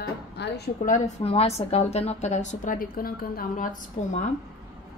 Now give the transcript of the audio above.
Are și o culoare frumoasă, galbenă pe deasupra, din când în când am luat spuma.